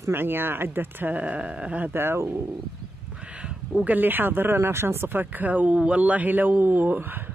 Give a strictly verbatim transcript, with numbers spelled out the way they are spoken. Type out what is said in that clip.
معي عدة هذا و... وقال لي حاضر أنا عشان صفك، والله لو.